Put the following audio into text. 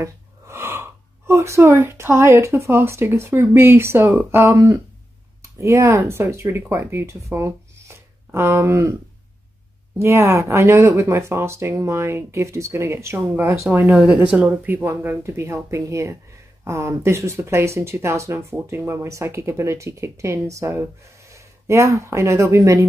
Oh, sorry, tired. The fasting is through me. So, yeah, so it's really quite beautiful. Yeah, I know that with my fasting, my gift is going to get stronger. So I know that there's a lot of people I'm going to be helping here. This was the place in 2014 where my psychic ability kicked in. So, yeah, I know there'll be many,